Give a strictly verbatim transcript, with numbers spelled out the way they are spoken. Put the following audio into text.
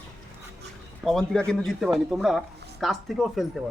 অবন্তিকা কিন্তু জিততে পারেনি, তোমরা কাছ থেকেও ফেলতে পারো।